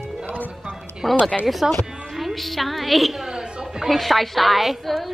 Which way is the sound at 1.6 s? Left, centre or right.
Centre.